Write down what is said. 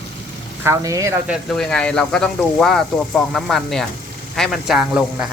คราวนี้เราจะดูยังไง เราก็ต้องดูว่าตัวฟองน้ำมันเนี่ยให้มันจางลงนะ